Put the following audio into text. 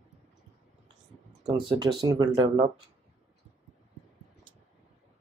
Consideration will develop.